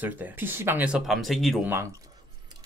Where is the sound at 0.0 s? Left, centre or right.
Centre.